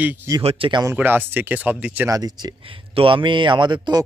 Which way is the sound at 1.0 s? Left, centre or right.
Right.